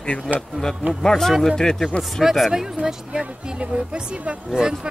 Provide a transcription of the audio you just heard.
И ну, максимум на третий год с цветами. Свою, значит, я выпиливаю. Спасибо за информацию.